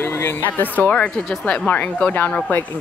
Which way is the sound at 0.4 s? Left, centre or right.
Left.